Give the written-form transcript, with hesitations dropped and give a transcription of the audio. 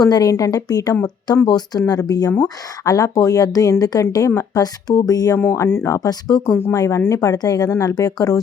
కొందరు ఏంటంటే పీట మొత్తం పోస్తున్నారు బియ్యము. అలా పోయొద్దు, ఎందుకంటే పసుపు బియ్యము పసుపు కుంకుమ ఇవన్నీ పడతాయి కదా 41 రోజు.